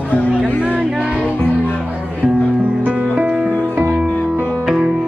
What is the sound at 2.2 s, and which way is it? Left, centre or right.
Music, right.